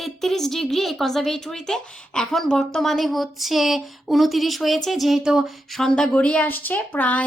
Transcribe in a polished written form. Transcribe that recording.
33 degree এই কনজারভেটরিতে। এখন বর্তমানে হচ্ছে 29 হয়েছে, যেহেতু সন্ধ্যা গড়িয়ে আসছে, প্রায়।